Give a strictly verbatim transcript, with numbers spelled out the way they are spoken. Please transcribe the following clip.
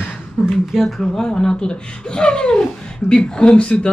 Я открываю, она оттуда бегом сюда.